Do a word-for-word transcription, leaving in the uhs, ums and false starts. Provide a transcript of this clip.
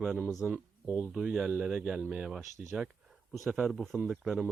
Fındıklarımızın olduğu yerlere gelmeye başlayacak. Bu sefer bu fındıklarımız